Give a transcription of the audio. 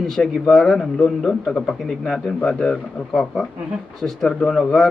Guevara ng London, tagapakinig natin, Brother Alcoca. Sister Donagar.